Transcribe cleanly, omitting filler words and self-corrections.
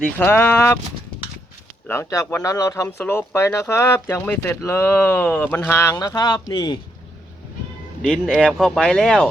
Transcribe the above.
ดีครับ หลังจากวันนั้นเราทำ slope ไปนะครับ ยังไม่เสร็จเลย มันห่างนะครับนี่ ดินแอบเข้าไปแล้ว